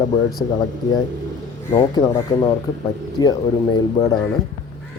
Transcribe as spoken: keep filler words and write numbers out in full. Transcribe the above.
Birds collect ചെയ്യാൻ നോക്കി നടക്കുന്നവർക്ക് പറ്റിയ ഒരു മെയിൽ ബേർഡാണ്.